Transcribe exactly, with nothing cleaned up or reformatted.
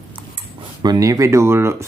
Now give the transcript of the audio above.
วันนี้ไปดู